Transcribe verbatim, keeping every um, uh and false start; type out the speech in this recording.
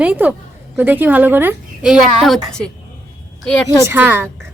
এই তো, তো দেখি ভালো করে। এই একটা হচ্ছে, এই একটা হচ্ছে। শাক।